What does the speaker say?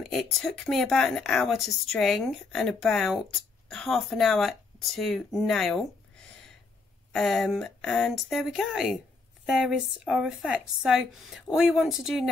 It took me about an hour to string and about half an hour to nail. And there we go. There is our effect. So all you want to do